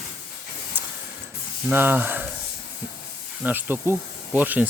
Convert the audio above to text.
На штоку поршень.